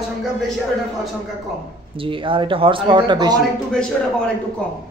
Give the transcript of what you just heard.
সংখ্যা বেশি আর ওটার ফাল সংখ্যা কম। জি, আর এটা হর্স পাওয়ারটা বেশি, পাওয়ার একটু বেশি, ওটা পাওয়ার একটু কম।